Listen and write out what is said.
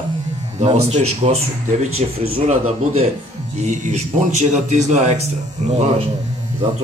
Da ostaviš kosu, tebi će frizura da bude i žbun će da ti izgleda ekstra, razumeš? Da. Zato.